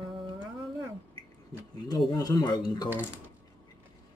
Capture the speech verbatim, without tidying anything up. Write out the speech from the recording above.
I don't know. You know one somebody gonna call.